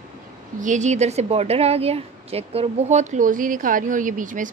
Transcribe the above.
ये जी इधर से बॉर्डर आ गया, चेक करो, बहुत क्लोजली दिखा रही हूँ। और ये बीच में।